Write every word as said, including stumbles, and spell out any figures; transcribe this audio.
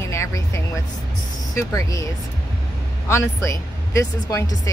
Everything with super ease. Honestly, this is going to save.